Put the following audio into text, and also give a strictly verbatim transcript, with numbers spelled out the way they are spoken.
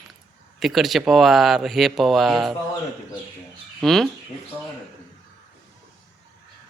तिकडचे पवार, हे पवार. हेच पवार होते फक्त. हम्म? हेच पवार होते.